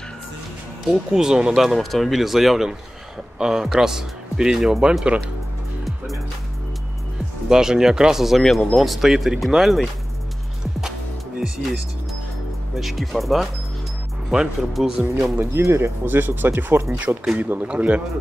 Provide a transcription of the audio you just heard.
По кузову на данном автомобиле заявлен окрас переднего бампера. Даже не окрас, а замена, но он стоит оригинальный. Здесь есть значки Форда. Бампер был заменен на дилере. Вот здесь вот, кстати, Форд нечетко видно на крыле.